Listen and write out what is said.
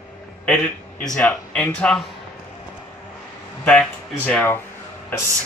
Edit is our enter. Back is our escape.